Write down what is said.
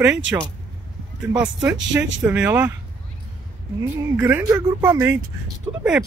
Frente, ó. Tem bastante gente também, olha lá. Um grande agrupamento. Tudo bem.